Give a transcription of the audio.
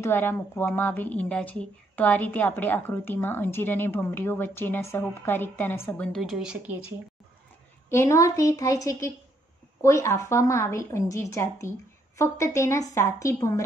દ્વારા મૂકવામાં આવેલ ઈંડા છે. તો આ રીતે આપણે આકૃતિમાં અંજીર અને ભમરીઓ વચ્ચેના સહોપકારિકતાના સંબંધો જોઈ શકીએ છીએ. એનો અર્થ એ થાય છે કે કોઈ આપવામાં આવેલ અંજીર જાતિ ફક્ત તેના સાથી ભમરા.